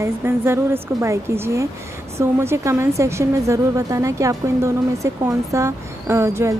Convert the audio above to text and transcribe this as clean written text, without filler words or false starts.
Then ज़रूर इसको bye कीजिए। सो मुझे कमेंट सेक्शन में ज़रूर बताना कि आपको इन दोनों में से कौन सा ज्वेलरी।